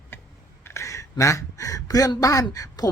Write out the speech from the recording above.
นะ เพื่อนบ้านผม